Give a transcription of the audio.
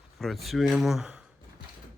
Працюємо.